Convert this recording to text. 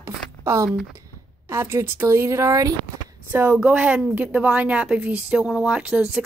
after it's deleted already. So go ahead and get the Vine app if you still want to watch those 6.